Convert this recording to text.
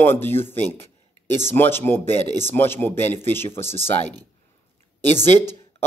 One do you think is much more better, it's much more beneficial for society? Is it